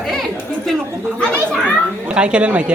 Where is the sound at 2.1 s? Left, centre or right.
Centre.